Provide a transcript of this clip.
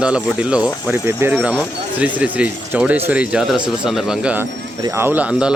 అందాల పోటీల్లో మరి పెబ్బేరు గ్రామం శ్రీ శ్రీ శ్రీ చౌడేశ్వరి జాతర శుభ సందర్భంగా మరి ఆవుల అందాల.